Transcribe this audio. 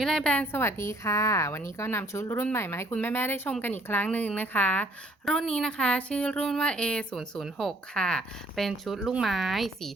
วิไลแบรนด์สวัสดีค่ะ วันนี้ก็นำชุดรุ่นใหม่มาให้คุณแม่ๆได้ชมกันอีกครั้งหนึ่งนะคะ รุ่นนี้นะคะชื่อรุ่นว่า A006 ค่ะ เป็นชุดลูกไม้สี